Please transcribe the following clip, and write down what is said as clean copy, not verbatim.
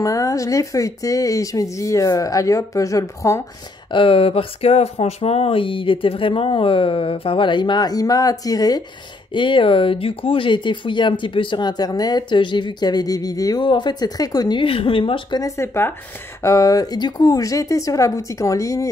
Main, je l'ai feuilleté et je me dis allez hop, je le prends parce que franchement il était vraiment, enfin voilà, il m'a attiré et du coup j'ai été fouiller un petit peu sur internet, j'ai vu qu'il y avait des vidéos, en fait c'est très connu mais moi je connaissais pas, et du coup j'ai été sur la boutique en ligne.